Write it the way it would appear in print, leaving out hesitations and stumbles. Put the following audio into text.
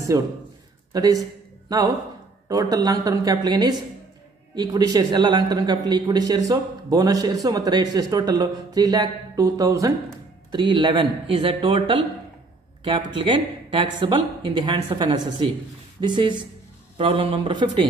Received. That is, now total long term capital gain is equity shares ಎಲ್ಲ long term capital equity shares, bonus shares ಮತ್ತು right shares, total 3,02,311 is a total capital gain taxable in the hands of an assessee. This is problem number 15.